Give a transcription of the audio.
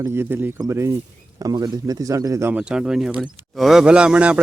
ગયેલી ખબર નહીં. આમાં કદાચ નથી છાંટેલી તો આમાં છાંટવાની આપણે. તો હવે ભલા હમણાં આપણે.